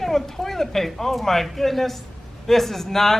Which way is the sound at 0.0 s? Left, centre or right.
Centre.